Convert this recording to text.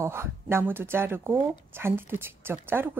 나무도 자르고 잔디도 직접 자르고.